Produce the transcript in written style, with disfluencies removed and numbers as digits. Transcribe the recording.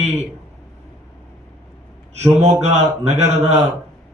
ಶಿವಮೊಗ್ಗ ನಗರದ.